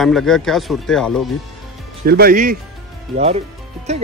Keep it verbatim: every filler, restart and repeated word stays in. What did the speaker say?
Time लगेगा, क्या सूरत हाल होगी। शकील भाई यार कितने।